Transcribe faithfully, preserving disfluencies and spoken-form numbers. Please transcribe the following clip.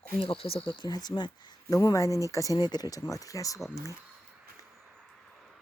공해가 없어서 그렇긴 하지만 너무 많으니까 쟤네들을 정말 어떻게 할 수가 없네.